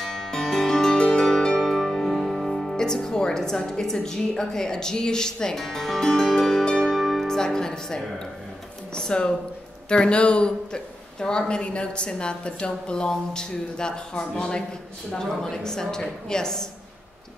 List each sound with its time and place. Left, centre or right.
0.0 s music: centre
1.2 s speech: centre
6.6 s music: centre
8.9 s a woman's voice: centre